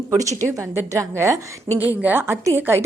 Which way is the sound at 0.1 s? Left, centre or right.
Right.